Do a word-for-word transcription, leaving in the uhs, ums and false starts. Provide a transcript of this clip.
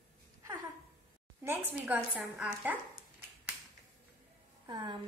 Next we got some atta. Um,